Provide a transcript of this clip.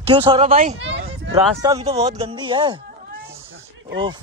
क्यों सौरभ भाई, रास्ता भी तो बहुत गंदी है। ओफ।